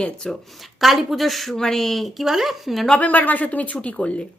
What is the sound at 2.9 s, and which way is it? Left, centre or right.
Speech, left.